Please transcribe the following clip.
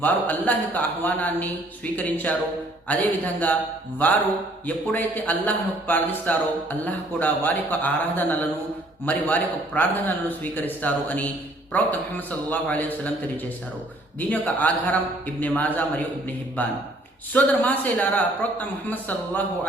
వారు అల్లాహ్ యొక్క ఆహ్వానాన్ని స్వీకరించారు. అదేవిధంగా వారు ఎప్పుడైతే అల్లాహ్ను ప్రార్థిస్తారో అల్లాహ్ కూడా వారి యొక్క ఆరాధనలను మరి వారి యొక్క ప్రార్థనలను స్వీకరిస్తారు అని ప్రవక్త ముహమ్మద్ సల్లల్లాహు అలైహి వసల్లం తెలియజేశారు. దీని యొక్క ఆధారం ఇబ్నె మాజా మరియు ఇబ్నె హిబ్బాన్. సోదర మహాశయులారా, ప్రవక్త ముహమ్మద్ సల్లల్లాహు